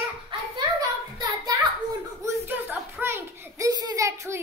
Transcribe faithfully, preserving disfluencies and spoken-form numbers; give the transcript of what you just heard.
I found out that that one was just a prank. This is actually.